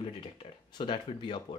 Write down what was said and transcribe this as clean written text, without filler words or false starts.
detected. So that would be your port.